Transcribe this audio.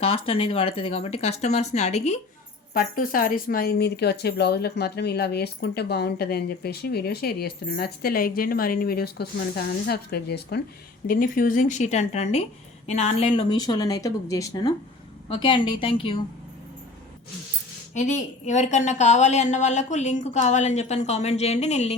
Cost అనేది పడుతుంది కాబట్టి కస్టమర్స్ని అడిగి పట్టు సారీస్ మీదకి వచ్చే బ్లౌజులకు మాత్రం ఇలా వేసుకుంటే బాగుంటుంది అని చెప్పేసి వీడియో షేర్ చేస్తున్నాను. నచ్చితే లైక్ చేయండి. మరిన్ని వీడియోస్ కోసం మన ఛానల్ని సబ్స్క్రైబ్ చేసుకోండి. దీన్ని ఫ్యూజింగ్ షీట్ అంటారండి. నేను ఆన్లైన్లో మీషోలోనైతే బుక్ చేసినాను. ఓకే అండి, thank you. ఇది ఎవరికన్నా కావాలి అన్న వాళ్ళకు లింక్ కావాలని చెప్పని కామెంట్ చేయండి. నేను లింక్.